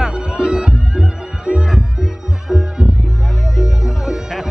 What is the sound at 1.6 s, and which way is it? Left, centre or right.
Music, centre.